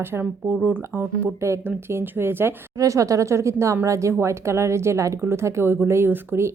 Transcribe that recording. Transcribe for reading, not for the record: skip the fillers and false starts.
বাসার পুরো আউটপুটটা একদম চেঞ্জ হয়ে যায়। সচরাচর কিন্তু আমরা যে হোয়াইট কালারের যে লাইটগুলো থাকে ওইগুলোই ইউজ করি।